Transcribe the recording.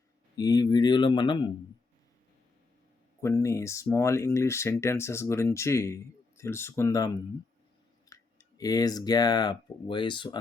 ఈ వీడియోలో మనం కొన్ని small English sentences గురించి తెలుసుకుందాము. ఏజ్ గ్యాప్, వయసు.